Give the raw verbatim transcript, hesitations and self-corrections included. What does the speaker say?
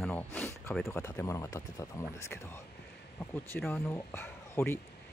あの壁とか建物が建ってたと思うんですけど、まあ、こちらの堀。